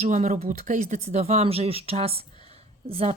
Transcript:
Robótkę i zdecydowałam, że już czas zacząć.